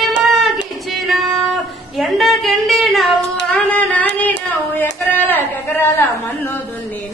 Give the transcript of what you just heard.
మాకిచ్చినావు, ఎండకెండినావు వాన నానినావు, ఎకరాల ఎకరాల మన్ను దున్ని.